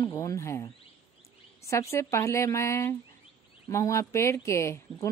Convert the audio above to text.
गुण है। सबसे पहले मैं महुआ पेड़ के गुण।